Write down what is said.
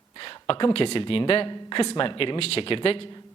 Akım kesildiğinde kısmen erimiş çekirdek